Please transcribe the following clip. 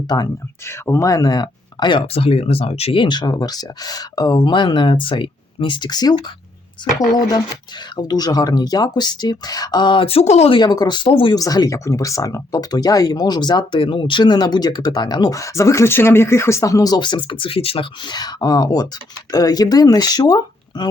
Питання. В мене, а я взагалі не знаю, чи є інша версія. В мене цей Mystic Silk, це колода в дуже гарній якості. Цю колоду я використовую взагалі як універсальну. Тобто я її можу взяти, ну, чи не на будь-яке питання, ну, за виключенням якихось там, ну, зовсім специфічних. От. Єдине, що.